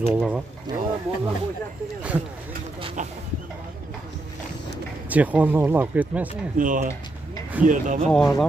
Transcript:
Dollarga. Chexolni o'rlab ketmasin. Yo'q. Yerdami? Havoda.